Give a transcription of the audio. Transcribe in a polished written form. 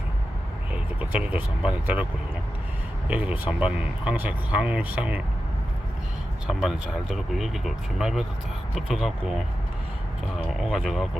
여기도 끝들에도 산반이 들었고요. 여기도 산반 항상 산반이 잘 들었고, 여기도 주말에도 딱 붙어갖고, 자, 오가져 갖고.